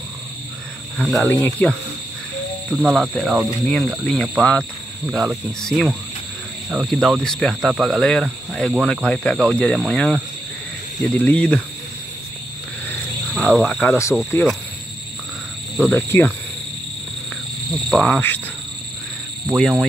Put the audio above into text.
A galinha aqui, ó. Tudo na lateral dormindo, galinha, pato, galo aqui em cima. É o que dá o despertar pra galera. A eguana que vai pegar o dia de amanhã, dia de lida. A vacada solteira, ó. Toda aqui, ó. No pasto. Boião aí.